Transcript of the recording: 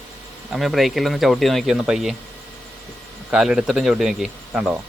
അമ്മ ബ്രേക്കിലൊന്ന് ചവിട്ടി നോക്കി ഒന്ന് പയ്യെ, കാലെടുത്തിട്ടും ചവിട്ടി നോക്കി, കണ്ടോ?